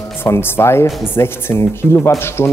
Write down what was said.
Von 2 bis 16 Kilowattstunden.